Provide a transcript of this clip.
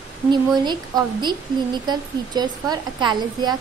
Mnemonic of the clinical features for Achalasia